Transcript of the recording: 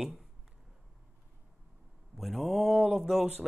When all of those